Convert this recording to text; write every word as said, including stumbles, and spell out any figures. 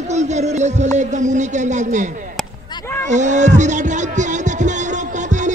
बिल्कुल जरूरी सोले एकदम उन्हीं के अंदाज में और सीधा ड्राइव किया है, देखना है रोक पाते हैं।